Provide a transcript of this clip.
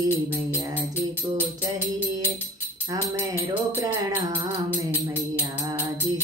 मैया जी को चाहिए हमरो प्रणाम मैया जी।